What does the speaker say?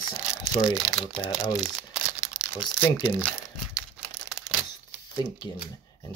Sorry about that. I was thinking and